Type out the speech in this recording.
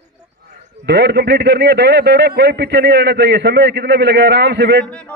दौड़ कंप्लीट करनी है, दौड़ो दौड़ो, कोई पीछे नहीं रहना चाहिए। समय कितना भी लगे आराम से वेट।